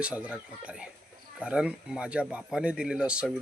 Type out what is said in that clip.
साजरा करत आहे, कारण माझ्या बापाने दिलेलं संविधान.